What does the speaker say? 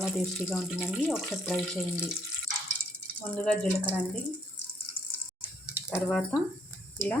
టేస్టీగా ఉంటుందండి. ఒకసారి ట్రై చేయండి. ముందుగా జీలకర్ర అండి, తర్వాత ఇలా.